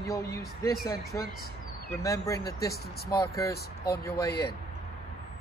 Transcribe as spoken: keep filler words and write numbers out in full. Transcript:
You'll use this entrance, remembering the distance markers on your way in.